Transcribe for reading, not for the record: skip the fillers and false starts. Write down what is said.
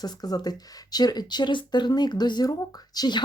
Це сказати, через терник до зірок, чи як?